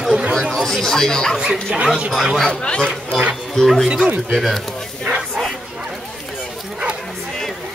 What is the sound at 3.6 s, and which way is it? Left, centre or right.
Speech, centre.